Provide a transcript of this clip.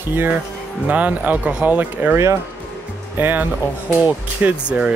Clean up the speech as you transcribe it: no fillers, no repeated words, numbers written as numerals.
Here, non-alcoholic area and a whole kids area.